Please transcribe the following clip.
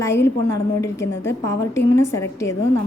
ലൈവിൽ ഇപ്പോൾ നടന്നുകൊണ്ടിരിക്കുന്നത് പവർ ടീമിനെ സെലക്ട് ചെയ്തു.